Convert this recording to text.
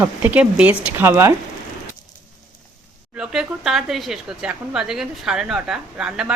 সব থেকে বেস্ট খাবার। ব্লগটা খুব তাড়াতাড়ি শেষ করছে, এখন বাজে কিন্তু 9:30। রান্না।